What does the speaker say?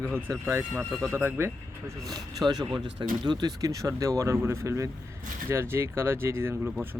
Wholesale price মাত্র কত থাকবে? 650 থাকবে। দ্রুত স্ক্রিনশট দিয়ে অর্ডার করে ফেলবেন, যার যেই কালার যেই ডিজাইনগুলো পছন্দ।